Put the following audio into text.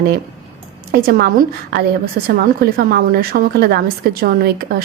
এই যে মামুন, আলী আব্বাস হচ্ছে মামুন, খলিফা মামুনের সমকালে দামেস্কের জনৈক